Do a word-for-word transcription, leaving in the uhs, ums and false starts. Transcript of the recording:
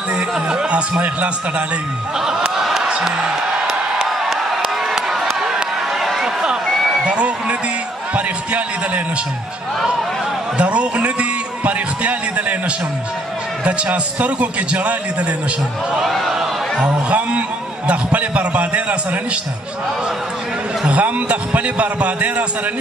اسما اخلاص ته ډالۍ وي چې دروغ نه دي پر اختیا لیدلی نشم، دروغ نه دي پر اختیا لیدلی نشم، د چا سترګو کې ژړا لیدلی نشم، او غم د خپلې بربادۍ را سره نشته، غم د خپلې بربادۍ را سره.